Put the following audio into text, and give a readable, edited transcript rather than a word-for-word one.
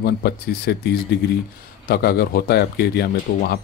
25 से 30 डिग्री तक अगर होता है आपके एरिया में तो वहाँ।